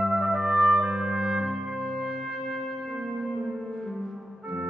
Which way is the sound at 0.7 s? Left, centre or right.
Centre.